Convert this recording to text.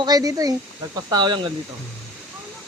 Kayo dito eh. Lagpas tao yan dito.